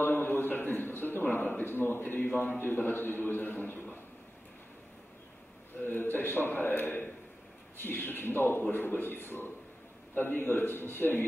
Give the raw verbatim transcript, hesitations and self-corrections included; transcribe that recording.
ジョンも上映されてるんですか、それともなんか別のテレビ版という形で上映されたんでしょうか。呃，在上海纪实频道播出过几次，但那个仅限于。